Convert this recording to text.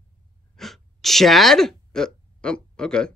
Chad? Oh, okay.